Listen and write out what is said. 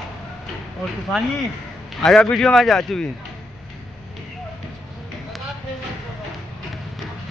और तूफानी। आजा वीडियो में आजा तू भी।